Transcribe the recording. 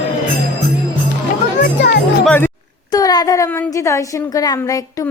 তো রাধারমণজি দর্শন করে আমরা একটু।